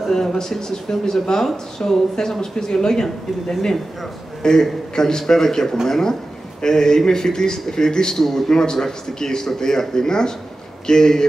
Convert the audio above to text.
Vasilis' film is about. So, θες να μας πεις δύο λόγια για την ταινία; Καλησπέρα και από μένα. Είμαι φοιτητής του Τμήματος Γραφιστικής στο ΤΕΙ Αθήνας και η